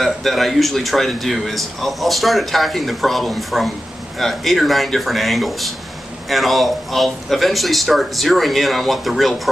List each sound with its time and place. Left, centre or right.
0.0 s speech: centre